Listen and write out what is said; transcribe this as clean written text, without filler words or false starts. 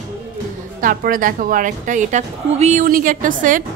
তারপরে দেখাবো আরেকটা, এটা খুবই ইউনিক একটা সেট।